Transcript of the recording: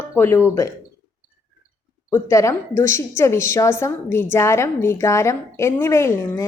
ഖുലൂബ്. ഉത്തരം: ദുഷിച്ച വിശ്വാസം, വിചാരം, വികാരം എന്നിവയിൽ നിന്ന്.